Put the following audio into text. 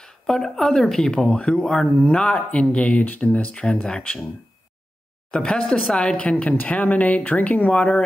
but other people who are not engaged in this transaction. The pesticide can contaminate drinking water